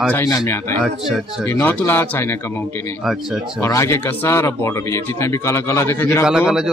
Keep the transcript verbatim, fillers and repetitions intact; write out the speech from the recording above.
China में आता है। अच्छा अच्छा। ये नाथुला चाइना का माउंटेन है। अच्छा अच्छा। और आगे का सारा बॉर्डर ये जितना भी काला काला दिखाई दे रहा है। काला काला जो।